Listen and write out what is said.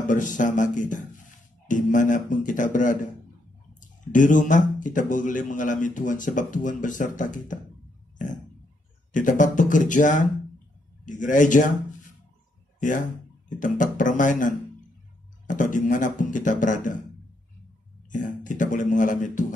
Bersama kita dimanapun kita berada. Di rumah kita boleh mengalami Tuhan sebab Tuhan beserta kita. Ya. Di tempat pekerjaan, di gereja, ya, di tempat permainan, atau dimanapun kita berada, ya, kita boleh mengalami Tuhan.